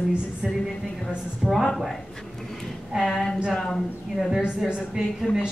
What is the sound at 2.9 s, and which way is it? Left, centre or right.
Speech, centre.